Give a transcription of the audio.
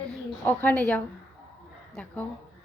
ওখানে যাও, দেখাও।